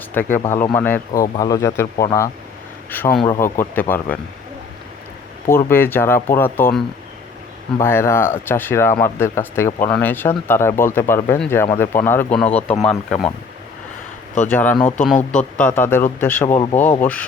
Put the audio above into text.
থেকে ভালো মানের ও ভালো জাতের পোনা সংগ্রহ করতে পারবেন। পূর্বে যারা পুরাতন ভাইয়েরা, চাষিরা আমাদের কাছ থেকে পোনা নিয়েছেন, তারাই বলতে পারবেন যে আমাদের পোনার গুণগত মান কেমন। তো যারা নতুন উদ্যোক্তা তাদের উদ্দেশ্যে বলবো, অবশ্যই।